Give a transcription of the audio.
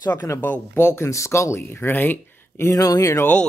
Talking about Bulk and Skully, right? You don't hear no, oh,